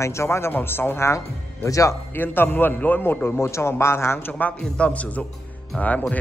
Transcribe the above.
Hành cho bác trong vòng 6 tháng, được chưa? Yên tâm luôn, lỗi 1 đổi 1 trong vòng 3 tháng cho các bác yên tâm sử dụng. Đấy, một hệ.